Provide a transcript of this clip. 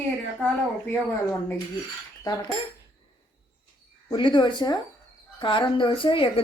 రకాల ఉపయోగాలు ఉన్నాయి. తలకాయ ఉల్లి దోశ, కారం దోశ, ఎగ్.